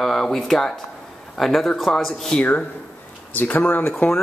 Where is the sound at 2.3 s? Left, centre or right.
Left.